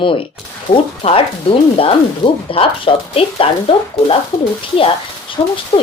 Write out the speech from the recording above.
ফুটফাট দুমদাম ধূপধাপ শব্দে তাণ্ডব কোলাহল উঠিয়া সমস্ত।